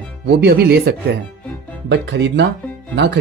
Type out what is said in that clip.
वो भी अभी ले सकते हैं, बट खरीदना ना।